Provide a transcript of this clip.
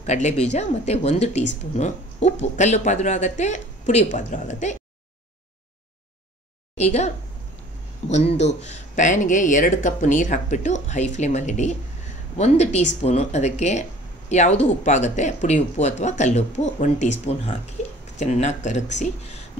ಕಡಲೆ ಬೀಜ ಮತ್ತು 1 ಟೀ ಸ್ಪೂನು ಉಪ್ಪು, ಕಲ್ಲುಪ್ಪಾದರೂ ಆಗುತ್ತೆ, ಪುಡಿ ಉಪ್ಪಾದರೂ ಆಗುತ್ತೆ. ಈಗ ಒಂದು ಪ್ಯಾನ್ಗೆ 2 ಕಪ್ ನೀರು ಹಾಕಿಬಿಟ್ಟು ಹೈ ಫ್ಲೇಮಲ್ಲಿ ಇಡಿ. 1 ಟೀ ಸ್ಪೂನು ಅದಕ್ಕೆ ಯಾವುದು ಉಪ್ಪಾಗುತ್ತೆ, ಪುಡಿ ಉಪ್ಪು ಅಥವಾ ಕಲ್ಲುಪ್ಪು 1 ಟೀ ಸ್ಪೂನ್ ಹಾಕಿ ಚೆನ್ನಾಗಿ ಕರಗಿಸಿ.